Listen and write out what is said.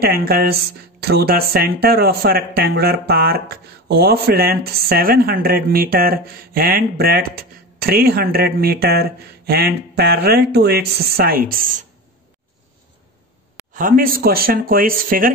Angles through the center of a rectangular park of length 700 meter and breadth 300 meter and parallel to its sides. हम इस question को इस figure.